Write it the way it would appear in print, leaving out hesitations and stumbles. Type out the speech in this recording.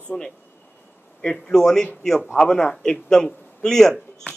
ને એટલું અનિત્ય ભાવના એકદમ ક્લિયર.